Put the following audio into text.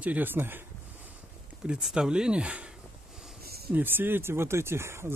Интересное представление. И все эти вот эти.